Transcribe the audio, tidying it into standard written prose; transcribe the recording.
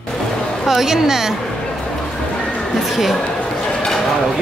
아, 여기 있네. 이렇게.